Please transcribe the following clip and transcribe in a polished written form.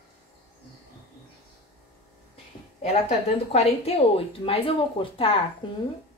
Ela tá dando 48, mas eu vou cortar com